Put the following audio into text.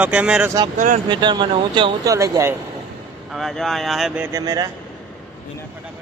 કેમેરો સાફ કર્યો ને ફિટર મને ઊંચો ઊંચો લઈ જાય. હવે જો અહીંયા હે બે કેમેરા, એને ફટાફટ.